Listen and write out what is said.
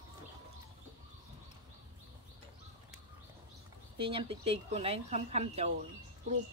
ទីញ៉ាំតិចតិចខ្លួនឯងខំខំចូលព្រោះ។